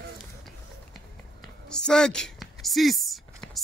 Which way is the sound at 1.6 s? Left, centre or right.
Centre.